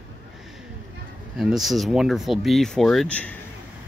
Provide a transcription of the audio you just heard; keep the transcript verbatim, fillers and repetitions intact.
And this is wonderful bee forage.